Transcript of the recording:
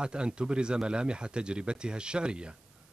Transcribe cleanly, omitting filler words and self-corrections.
أن تبرز ملامح تجربتها الشعرية.